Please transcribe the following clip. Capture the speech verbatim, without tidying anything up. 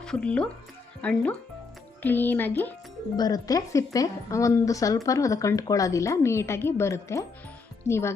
Full ಹಣ್ಣು ಕ್ಲೀನಾಗಿ ಬರುತ್ತೆ. ಸಿಪ್ಪೆ ಒಂದು ಸ್ವಲ್ಪನೂ ಅದು ಕಂಡ್ಕೊಳ್ಳೋದಿಲ್ಲ, ನೀಟಾಗಿ ಬರುತ್ತೆ. ಇವಾಗ.